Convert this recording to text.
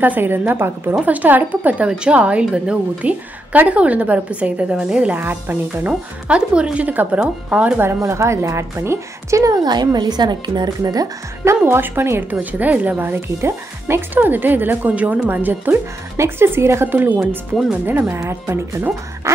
செய்கிறது தான் பார்க்க போகிறோம். ஃபஸ்ட்டு அடுப்பு பற்ற வச்சு ஆயில் வந்து ஊற்றி கடுகு உளுந்து பருப்பு செய்ததை வந்து இதில் ஆட் பண்ணிக்கணும். அது பொரிஞ்சதுக்கப்புறம் 6 வரமிளகா இதில் ஆட் பண்ணி சின்ன வெங்காயம் மெலிசா நக்கி நறுக்குனதை நம்ம வாஷ் பண்ணி எடுத்து வச்சதை இதில் வதக்கிட்டு நெக்ஸ்ட்டு வந்துட்டு இதில் கொஞ்சோண்டு மஞ்சத்தூள், நெக்ஸ்ட்டு சீரகத்தூள் 1 ஸ்பூன் வந்து நம்ம ஆட் பண்ணிக்கணும்.